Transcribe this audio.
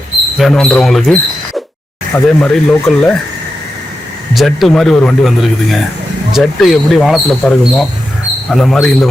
வேணுன்றவங்களுக்கு. அதே மாதிரி லோக்கலில் ஜட்டு மாதிரி ஒரு வண்டி வந்திருக்குதுங்க. ஜட்டு எப்படி வானத்தில் பறக்குமோ அந்த மாதிரி இந்த